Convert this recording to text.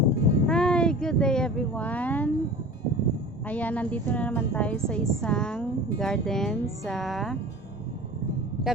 Hi, good day everyone. Ayan, nandito na naman tayo sa isang garden sa